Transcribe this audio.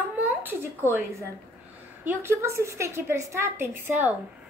Um monte de coisa. E o que vocês têm que prestar atenção